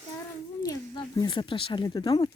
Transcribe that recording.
Mnie zapraszali do domu.